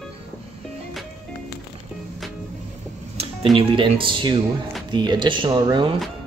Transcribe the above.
Then you lead into the additional room.